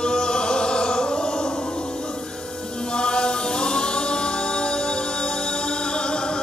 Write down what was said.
My